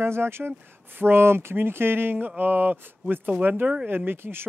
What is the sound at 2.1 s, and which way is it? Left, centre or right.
Speech, right.